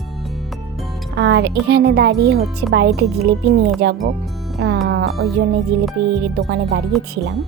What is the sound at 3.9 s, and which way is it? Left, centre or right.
Speech, centre.